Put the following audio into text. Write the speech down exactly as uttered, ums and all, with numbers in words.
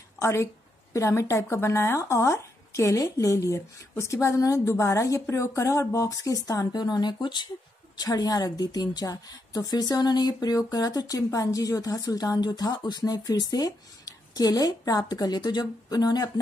और एक pyramid type का बनाया और केले ले लिए। उसके बाद उन्होंने दोबारा ये प्रयोग करा और बॉक्स के स्थान पे उन्होंने कुछ छड़ियां रख दी, तीन चार। तो फिर से उन्होंने ये प्रयोग करा तो चिंपांजी जो था, सुल्तान जो था, उसने फिर से केले प्राप्त कर लिए। तो जब उन्होंने अपना